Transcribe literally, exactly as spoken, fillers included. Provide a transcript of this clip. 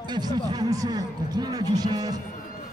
F C Trois-Ruisseaux contre le Lac du Cher.